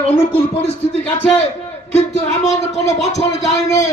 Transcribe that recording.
অনুকূল পরিস্থিতি গেছে, কিন্তু এমন কোন বছর যায়নি।